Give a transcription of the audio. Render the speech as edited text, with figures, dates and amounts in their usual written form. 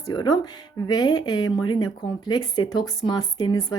Diyorum. Ve Marine Kompleks Detoks maskemiz var.